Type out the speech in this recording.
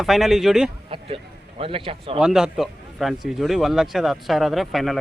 Final ಈ ಜೋಡಿ? 10, 1,10,000. 1.10. Friends, ಈ ಜೋಡಿ 1,10,000 ಆದರೆ ಫೈನಲ್.